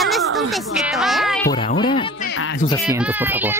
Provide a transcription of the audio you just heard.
Necesito un tecito, ¿eh? Por ahora, a sus asientos, por favor.